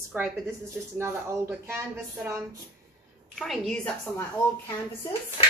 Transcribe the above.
Scraper. This is just another older canvas that I'm trying to use up some of my old canvases.